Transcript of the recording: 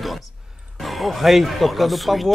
O rei tocando pavor.